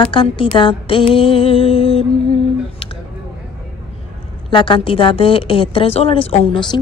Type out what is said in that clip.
La cantidad de $3 o unos